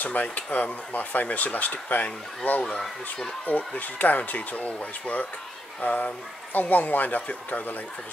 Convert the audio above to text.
To make my famous elastic band roller. This is guaranteed to always work. On one wind up it will go the length of a